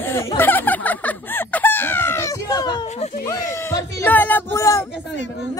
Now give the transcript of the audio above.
No la pudo.